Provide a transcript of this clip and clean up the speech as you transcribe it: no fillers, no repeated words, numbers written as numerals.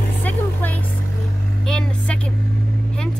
The second place and the second hint.